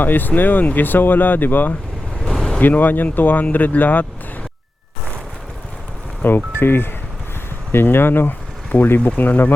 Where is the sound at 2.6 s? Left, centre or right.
Left.